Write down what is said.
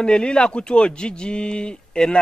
Nelila kuti ojiji ena.